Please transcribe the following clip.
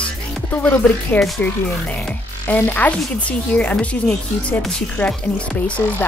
with a little bit of character here and there. And as you can see here, I'm just using a Q-tip to correct any spaces that